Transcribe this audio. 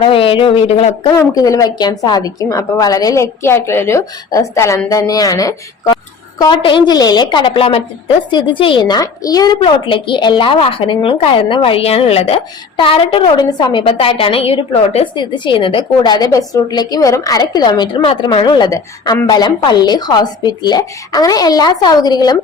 7 വീടുകളൊക്കെ നമുക്കിതിൽ വയ്ക്കാൻ സാധിക്കും. അപ്പോൾ വളരെ ലക്കി ആയിട്ടുള്ളൊരു സ്ഥലം തന്നെയാണ്. കോട്ടയം ജില്ലയിലെ കടപ്ലാമറ്റത്ത് സ്ഥിതി ചെയ്യുന്ന ഈ ഒരു പ്ലോട്ടിലേക്ക് എല്ലാ വാഹനങ്ങളും കയറുന്ന വഴിയാണുള്ളത്. ടാരട്ട് റോഡിന് സമീപത്തായിട്ടാണ് ഈ ഒരു പ്ലോട്ട് സ്ഥിതി ചെയ്യുന്നത്. കൂടാതെ ബസ് റൂട്ടിലേക്ക് വെറും 1/2 കിലോമീറ്റർ മാത്രമാണ് ഉള്ളത്. അമ്പലം, പള്ളി, ഹോസ്പിറ്റല്, അങ്ങനെ എല്ലാ സൗകര്യങ്ങളും.